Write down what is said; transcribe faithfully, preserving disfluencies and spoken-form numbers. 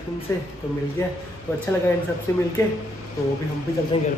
उनसे तो मिल गया, तो अच्छा लगा इन सबसे मिलके। तो अभी हम भी चलते हैं घर।